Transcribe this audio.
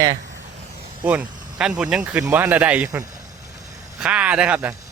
พุ่นขั้นพุ่นยังขึ้นบ่ทันได้อยู่ ค่านะครับนะ